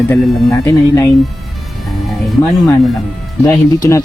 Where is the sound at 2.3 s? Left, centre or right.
Centre.